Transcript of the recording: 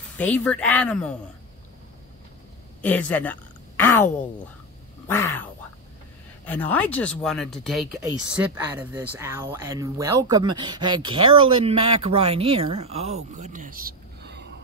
Favorite animal is an owl. Wow. And I just wanted to take a sip out of this owl and welcome Carolyn Mac Rainier. Oh, goodness.